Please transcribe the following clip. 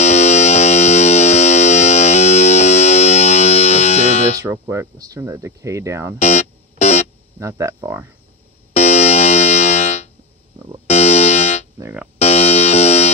Let's hear this real quick. Let's turn that decay down. Not that far. There you go.